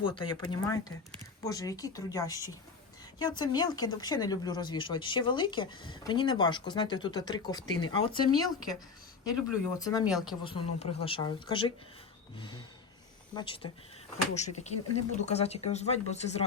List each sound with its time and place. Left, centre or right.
0.0 s speech: centre
9.7 s speech: centre
10.1 s speech: centre
10.4 s speech: centre